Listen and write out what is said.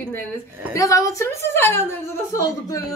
Günleriniz. Biraz anlatır mısınız hayranlarınıza nasıl olduklarını?